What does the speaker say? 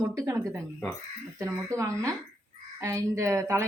மொட்டு கணக்கு தாங்க. இத்தனை மொட்டு வாங்கினா இந்த தலை.